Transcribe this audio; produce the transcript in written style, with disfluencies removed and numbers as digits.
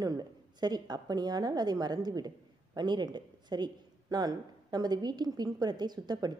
11. சரி, அப்படியானால் அதை மறந்துவிடு. 12. சரி, நான் நமது வீட்டின் பின்புறத்தை சுத்தப்படுத்தினேன்.